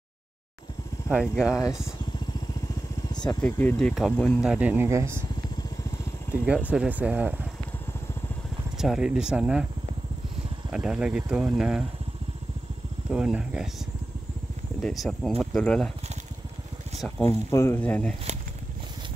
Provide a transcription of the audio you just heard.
Hai guys, saya pigi di kebun tadi ni guys. Tiga sudah saya cari di sana. Ada lagi tu nah. Tu nah guys. Jadi saya pungut dulu lah. Saya kumpul saja ni.